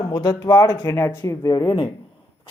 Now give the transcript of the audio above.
मुदतवाढ घेण्याची वेळ येणे.